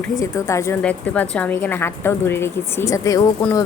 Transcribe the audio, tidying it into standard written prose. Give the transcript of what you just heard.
উঠে যেত। তার জন্য দেখতে পাচ্ছ আমি এখানে হাতটাও ধরে রেখেছি যাতে ও কোনো।